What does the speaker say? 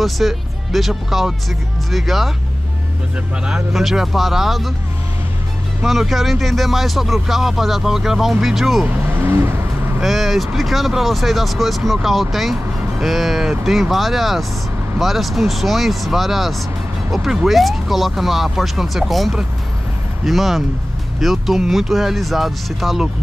Você deixa pro carro desligar. Quando tiver parado, né? Quando tiver parado. Mano, eu quero entender mais sobre o carro, rapaziada, pra gravar um vídeo explicando pra vocês as coisas que meu carro tem. Tem várias funções, várias upgrades que coloca na Porsche quando você compra. E, mano, eu tô muito realizado, você tá louco.